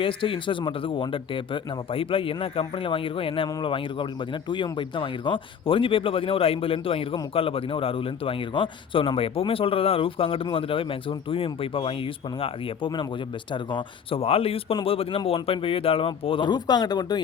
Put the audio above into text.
Paste installation பண்ணுறதுக்கு wonder tape. நம்ம பைப்பில் என்ன கம்பெனியில் வாங்கியிருக்கோம், என்ன எம்எம்ல வாங்கியிருக்கோம் அப்படின்னு பார்த்தீங்கன்னா 2 mm பைப் தான் வாங்கியிருக்கோம். ஒரு இன்ச்சு பைப்பில் பார்த்தீங்கன்னா ஒரு 50 லென்த் வாங்கியிருக்கோம். முக்காலில் பார்த்தீங்கன்னா ஒரு 60 லென்த் வாங்கியிருக்கோம். ஸோ நம்ம எப்போவுமே சொல்கிறது தான், ரூஃப் காங்கிரீட்னு வந்துட்டாவே மேக்ஸிமம் 2 mm பைப்பாக வாங்கி யூஸ் பண்ணுங்க. அது எப்போவுமே நமக்கு கொஞ்சம் பெஸ்ட்டாக இருக்கும். ஸோ வாலில் யூஸ் பண்ணும்போது பார்த்தீங்கன்னா நம்ம 1.5 தாராளமாக போதும். ரூஃப் காங்கிரீட்டை மட்டும்.